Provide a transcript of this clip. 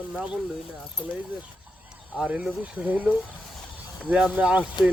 না বললেই না আসলে। এই যে আর এলো বিষয় হইলো যে আপনি আসতে।